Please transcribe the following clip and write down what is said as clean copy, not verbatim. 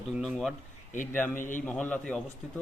2 নং ওয়ার্ড, এই গ্রামে এই মহল্লাতে অবস্থিত।